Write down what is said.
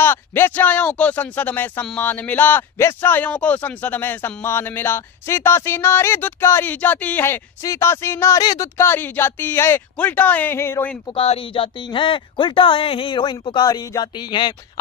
वेश्याओं को संसद में सम्मान मिला, वेश्याओं को संसद में सम्मान मिला। सीता सी नारी दुत्कारी जाती है, सीता सी नारी दुत्कारी जाती है, कुल्टाएं हीरोइन पुकारी जाती हैं, कुल्टाएं हीरोइन पुकारी जाती हैं।